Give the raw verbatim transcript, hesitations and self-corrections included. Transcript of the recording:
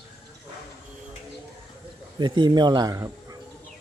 เวทีแมวล่าครับ